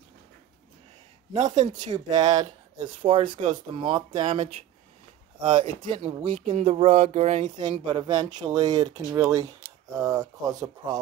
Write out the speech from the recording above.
Nothing too bad as far as goes the moth damage. It didn't weaken the rug or anything, but eventually it can really cause a problem.